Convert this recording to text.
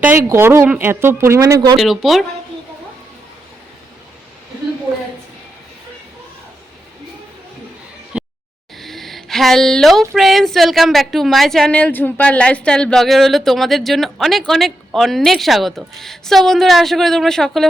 তাই গরম, এত পরিমাণে গরমের ওপর। Hello friends, welcome back to my channel Jhumpa lifestyle ব্লগে রইল তোমাদের জন্য অনেক অনেক অনেক স্বাগত। সো বন্ধুরা, আশা করি তোমরা সকলে